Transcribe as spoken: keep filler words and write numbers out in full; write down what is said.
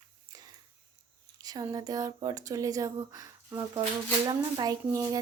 সন্ধ্যা দেওয়ার পর চলে যাব। আমার বড় বললাম না বাইক নিয়ে গেছে।